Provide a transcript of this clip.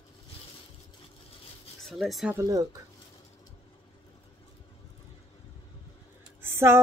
So let's have a look. So